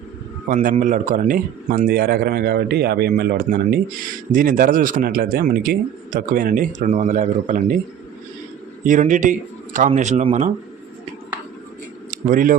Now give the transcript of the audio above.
100 ml వాడుకోవాలండి. మనది అర ఎకరమే కాబట్టి 50 ml వాడుతున్నానండి. దీని ధర చూసుకున్నట్లయితే మనకి తక్కువేనండి, 250 రూపాయలండి. ఈ రెండింటి కాంబినేషన్లో మనం వరిలో.